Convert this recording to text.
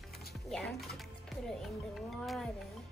Yeah, put it in the water.